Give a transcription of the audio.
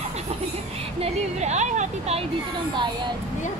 Nalibre. Ay, hati tayo dito ng bayad.